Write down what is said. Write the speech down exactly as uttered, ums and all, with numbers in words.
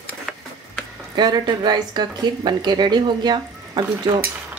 Carat और rice का खीर बनके रेडी हो गया। अभी जो।